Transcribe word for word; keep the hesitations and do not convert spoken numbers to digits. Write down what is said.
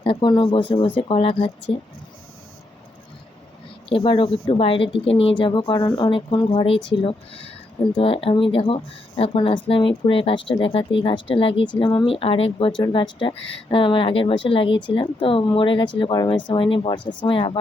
এখনও বসে বসে কলা খাচ্ছে। এবার ওকে একটু বাইরের দিকে নিয়ে যাব, কারণ অনেকক্ষণ ঘরেই ছিল। কিন্তু আমি দেখো এখন আসলাম এই ফুলের গাছটা দেখাতে। এই গাছটা লাগিয়েছিলাম আমি আরেক বছর, গাছটা আমার আগের বছর লাগিয়েছিলাম, তো মরে গেছিলো গরমের সময় নিয়ে, বর্ষার সময় আবার।